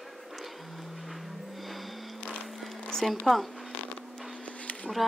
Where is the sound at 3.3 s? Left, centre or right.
Centre.